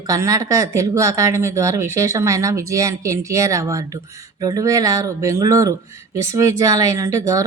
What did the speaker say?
Karnataka Telugu academy ద్వారా విశేషమైన విజయానికి ఎన్టీఆర్ అవార్డు. 2006 బెంగళూరు విశ్వవిద్యాలయం నుండి గౌరవ.